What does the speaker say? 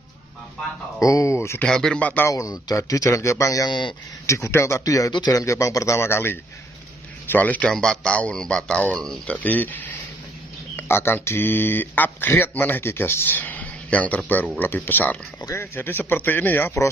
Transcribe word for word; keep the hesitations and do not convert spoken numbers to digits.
Oh, sudah hampir empat tahun. Jadi jaran kepang yang di gudang tadi ya, itu jaran kepang pertama kali. Soalnya sudah empat tahun, empat tahun. Jadi akan di upgrade mana iki, guys, yang terbaru, lebih besar. Oke, jadi seperti ini ya proses.